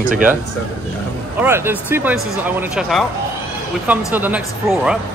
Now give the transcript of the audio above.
To get. All right, there's two places that I want to check out. We've come to the next floor up.